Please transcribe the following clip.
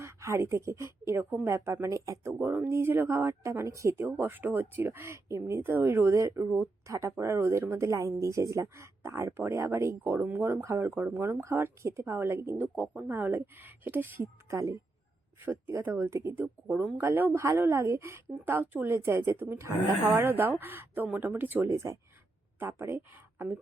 হাঁড়ি থেকে, এরকম ব্যাপার। মানে এত গরম দিয়েছিলো খাবারটা, মানে খেতেও কষ্ট হচ্ছিলো। এমনিতে তো ওই রোদ ঠাটা পড়া রোদের মধ্যে লাইন দিয়ে এসেছিলাম, তারপরে আবার এই গরম গরম খাবার, গরম গরম খাবার খেতে ভালো লাগে, কিন্তু কখন ভালো লাগে সেটা শীতকালে, সত্যি কথা বলতে। কিন্তু গরমকালেও ভালো লাগে, কিন্তু তাও চলে যায় যে তুমি ঠান্ডা খাবারও দাও তো মোটামুটি চলে যায়। তারপরে আমি।